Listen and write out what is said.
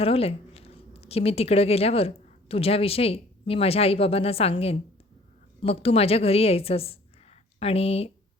ठरवलं आहे की मी तिकडं गेल्यावर तुझ्याविषयी मी माझ्या आईबाबांना सांगेन, मग तू माझ्या घरी यायचंस आणि.